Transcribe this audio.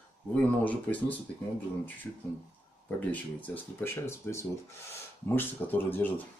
Вы ему уже поясницу таким образом чуть-чуть там подлечиваете. Раскрепощаются вот эти вот мышцы, которые держат.